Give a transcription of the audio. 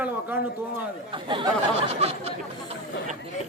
உக்காந்து தூங்காது.